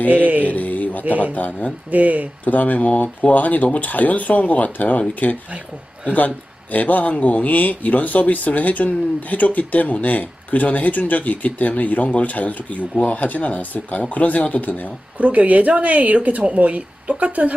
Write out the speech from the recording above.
LA. LA 왔다 네. 갔다 하는. 네. 그 다음에 뭐 보아하니 너무 자연스러운 것 같아요. 이렇게 아이고. 그러니까 에바항공이 이런 서비스를 해줬기 때문에 그 전에 해준 적이 있기 때문에 이런 걸 자연스럽게 요구하진 않았을까요? 그런 생각도 드네요. 그러게요. 예전에 이렇게 똑같은